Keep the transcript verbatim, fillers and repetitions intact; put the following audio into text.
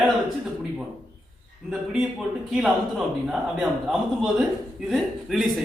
மேலே வச்சு இந்த பிடி போடணும். இந்த பிடியை போட்டு கீழே அமுத்தணும் அப்படின்னா, அப்படியே அமுத்து அமுத்தும் போது இது ரிலீஸ்.